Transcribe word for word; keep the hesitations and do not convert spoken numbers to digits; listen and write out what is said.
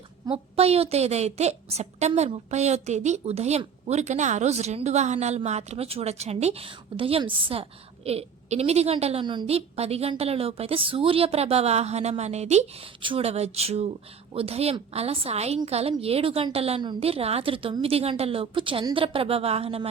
ముప్పయో తేదీ అయితే సెప్టెంబర్ ముప్పయో తేదీ ఉదయం ఊరికనే ఆ రోజు రెండు వాహనాలు మాత్రమే చూడొచ్చండి. ఉదయం స ఎనిమిది గంటల నుండి పది గంటల లోపు అయితే సూర్యప్రభ వాహనం అనేది చూడవచ్చు ఉదయం. అలా సాయంకాలం ఏడు గంటల నుండి రాత్రి తొమ్మిది గంటల లోపు చంద్రప్రభ వాహనం.